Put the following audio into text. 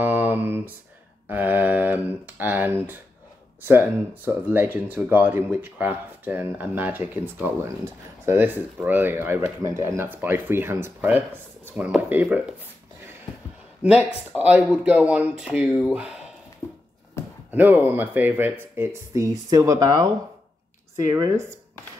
Charms, and certain sort of legends regarding witchcraft and magic in Scotland. So this is brilliant. I recommend it, and that's by Free Hands Press. It's one of my favorites. Next, I would go on to another one of my favorites. It's the Silver Bough series.